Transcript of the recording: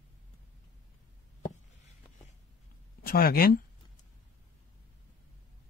Try again.